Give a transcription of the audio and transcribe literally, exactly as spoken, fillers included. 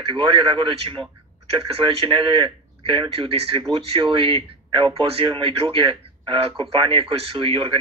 Kategorije, tako da ćemo početka sledeće nedelje krenuti u distribuciju i evo pozivamo i druge a, kompanije koje su i.